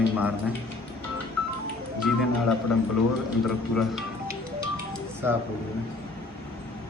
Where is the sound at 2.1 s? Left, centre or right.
Centre.